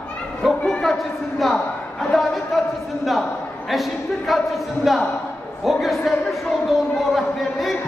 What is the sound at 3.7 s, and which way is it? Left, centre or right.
A man's voice, centre.